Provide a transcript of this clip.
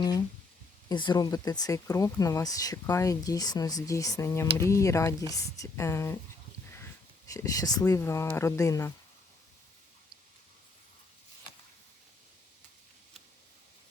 І зробите цей крок, на вас чекає дійсно здійснення мрії, радість, щаслива родина.